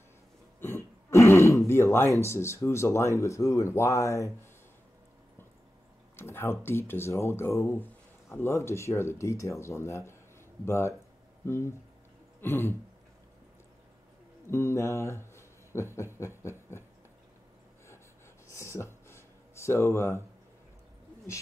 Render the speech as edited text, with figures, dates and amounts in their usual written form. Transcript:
The alliances, who's aligned with who and why, and how deep does it all go? I'd love to share the details on that, but nah. So.